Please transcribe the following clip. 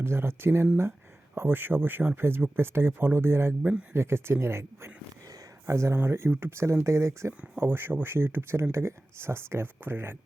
যারা চিনেন না, অবশ্যই অবশ্যই আমার ফেসবুক পেজটাকে ফলো দিয়ে রাখবেন, রেখে চিনে রাখবেন। আর যারা আমার ইউটিউব চ্যানেল থেকে দেখছেন, অবশ্যই অবশ্যই ইউটিউব চ্যানেলটাকে সাবস্ক্রাইব করে রাখবেন।